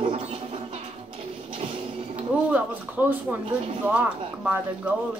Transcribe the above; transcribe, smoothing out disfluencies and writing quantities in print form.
Ooh, that was a close one. Good block by the goalie.